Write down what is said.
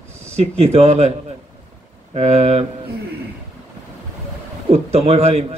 Sikkito ole uttom oi parim,